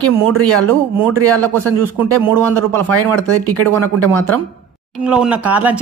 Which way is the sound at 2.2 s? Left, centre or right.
Centre.